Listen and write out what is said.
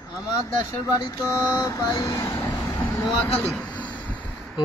আমার দেশের বাড়ি তো ভাই নোয়াখালী।